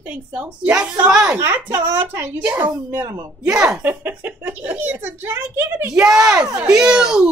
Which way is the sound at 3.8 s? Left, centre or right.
Right.